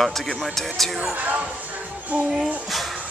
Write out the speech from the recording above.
About to get my tattoo. Ooh.